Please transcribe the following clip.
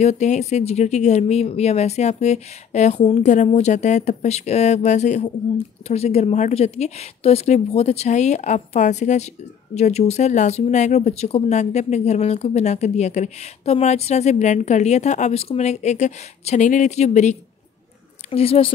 होते हैं। इससे जिगर की गर्मी या वैसे आपके खून गर्म हो जाता है, तपश वैसे थोड़ी सी गर्माहट हो जाती है, तो इसके लिए बहुत अच्छा है ये। आप फालसे का जो जूस है लाजमी बनाया करो, बच्चों को बना के दें, अपने घर वालों को बना के दिया करें। तो हमारा इस तरह से ब्लेंड कर लिया था। अब इसको मैंने एक छन्नी ले ली थी जो बारीक, जिसमें।